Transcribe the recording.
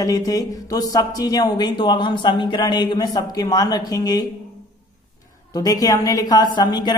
चले थे, तो सब चीजें हो गई। तो अब हम समीकरण 1 में सबके मान रखेंगे। तो देखिए हमने लिखा समीकरण।